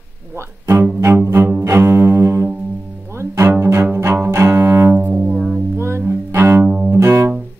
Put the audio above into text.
1, 1, 4, 1.